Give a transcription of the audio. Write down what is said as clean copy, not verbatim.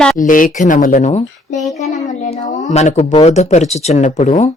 లేఖనములను లేఖనములను మనకు బోధపరుచుచున్నప్పుడు.